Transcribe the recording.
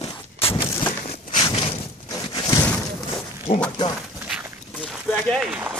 Oh my God. Back at you.